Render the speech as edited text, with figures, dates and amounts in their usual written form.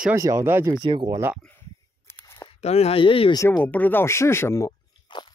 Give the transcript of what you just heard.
小小的就结果了。当然也有些我不知道是什么。